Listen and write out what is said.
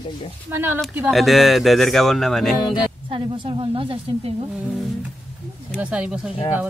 মানে অলপ কিবা Édé déder kabon na mane. 4 বছৰ হ'ল ন, Justin Pegu? Silo 4 bosor ki kabo.